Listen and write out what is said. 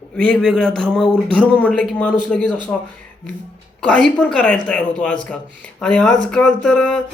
वेगवेगळ्या धर्मावर, धर्म म्हणलं की माणूस लगेच असा काही पण करायला तयार होतो आजकाल. आणि आजकाल तर.